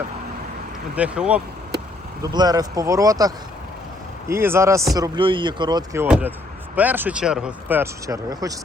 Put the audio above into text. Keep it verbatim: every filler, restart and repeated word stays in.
Д Х О, дублери в поворотах. І зараз роблю її короткий огляд. В першу чергу, в першу чергу, я хочу.